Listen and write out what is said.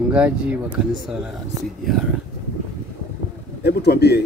Mchungaji wa kanisa la CGR. Hebu tuambie.